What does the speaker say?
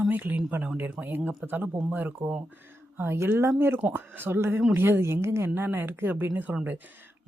Clean பண்ண வேண்டியிருக்கும். எங்கே பார்த்தாலும் பொம்மை இருக்கும், எல்லாமே இருக்கும். சொல்லவே முடியாது எங்கெங்கே என்னென்ன இருக்குது அப்படின்னு சொல்ல முடியாது.